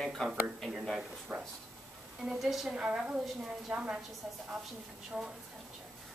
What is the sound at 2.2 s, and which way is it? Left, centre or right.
Speech, centre.